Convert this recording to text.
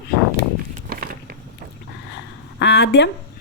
ആദ്യം.